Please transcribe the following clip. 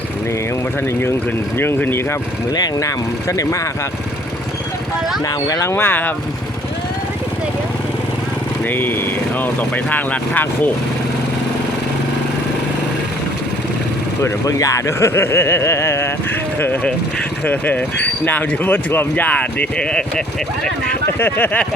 นี่ยังบ่ทันได้ยืงขึ้นยืงขึ้นอีกครับ มื้อแลงน้ำทันได้มาครับ น้ำกำลังมาครับ นี่เราต้องไปทางลัดทางโค้ง เพื่อนเบิ่งยาเด้อ น้ำจะมาท่วมยาดิ